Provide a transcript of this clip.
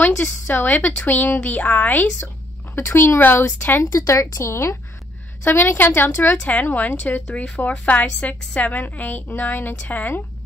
I'm going to sew it between the eyes, between rows 10 to 13. So I'm going to count down to row 10. 1, 2, 3, 4, 5, 6, 7, 8, 9, and 10.